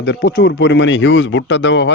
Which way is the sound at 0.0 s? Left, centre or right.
Left.